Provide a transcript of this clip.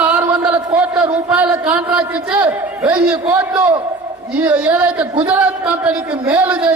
600 కోట్ల రూపాయల కాంట్రాక్ట్ ఇచ్చి 1000 కోట్లు ఏదైతే గుజరాత్ కంపెనీకి మేలు.